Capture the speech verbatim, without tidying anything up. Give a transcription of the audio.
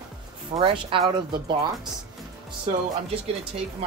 Fresh out of the box. So I'm just gonna take my